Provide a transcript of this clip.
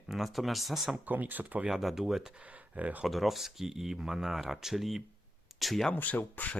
Natomiast za sam komiks odpowiada duet Chodorowski i Manara, czyli czy ja muszę